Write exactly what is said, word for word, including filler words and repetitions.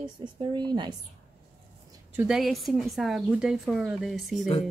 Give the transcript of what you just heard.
It's, it's very nice. Today I think it's a good day for the see the.